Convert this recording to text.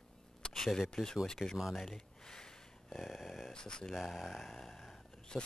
Je savais plus où est-ce que je m'en allais. Ça, c'est la. Ça,